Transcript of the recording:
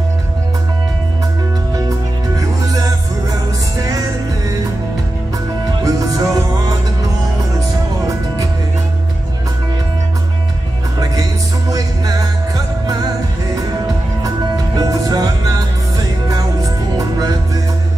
It was after I was standing there. Well, it's hard to know and it's hard to care. But I gained some weight and I cut my hair. Well, it's hard not to think I was born right there.